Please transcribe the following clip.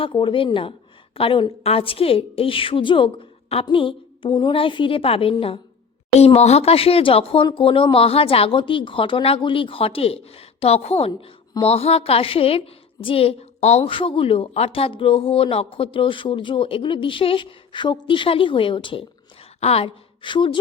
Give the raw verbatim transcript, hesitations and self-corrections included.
করবেন না, কারণ আজকের এই সুযোগ আপনি পুনরায় ফিরে পাবেন না। এই মহাকাশে যখন কোনো মহাজাগতিক ঘটনাগুলি ঘটে, তখন মহাকাশের যে অংশগুলো, অর্থাৎ গ্রহ, নক্ষত্র, সূর্য, এগুলো বিশেষ শক্তিশালী হয়ে ওঠে। আর সূর্য।